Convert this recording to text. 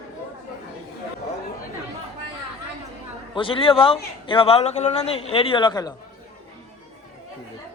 પૂછી લ્યો ભાવ, એમાં ભાવ લખેલો નથી, એરિયો લખેલો.